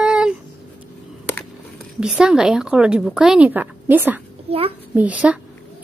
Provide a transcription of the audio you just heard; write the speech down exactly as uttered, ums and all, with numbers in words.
Bisa nggak ya kalau dibuka ini, Kak? Bisa? Ya. Bisa.